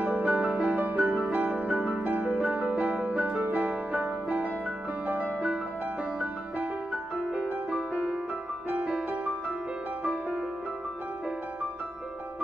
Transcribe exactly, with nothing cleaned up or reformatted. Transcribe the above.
(no speech)